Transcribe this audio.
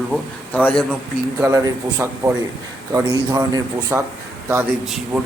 তারা যেন পিঙ্ক কালারের পোশাক পরে, কারণ এই ধরনের পোশাক তাদের জীবনে।